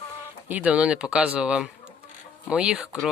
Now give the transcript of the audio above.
І давно не показував вам моїх.